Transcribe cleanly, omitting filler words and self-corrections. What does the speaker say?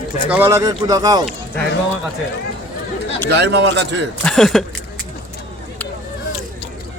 ফুচকাওয়ালাকে একটু দেখাও। জাহির মামার কাছে। জাহির মামার কাছে।